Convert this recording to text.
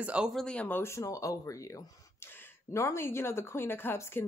Is overly emotional over you. Normally, you know, the Queen of Cups can